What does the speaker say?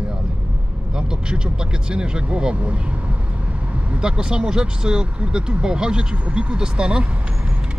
Ale tam to krzyczą takie ceny, że głowa boli. I taką samą rzecz, co ja kurde tu w Bauhausie czy w Obiku dostana.